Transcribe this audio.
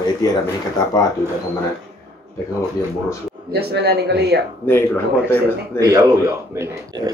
Ei tiedä, mihinkä tämä päätyy tämä tämmöinen teknologian murros. Jos se menee niin liian Niin, kyllä se voi tehdä. Niin. Liian lujo menee.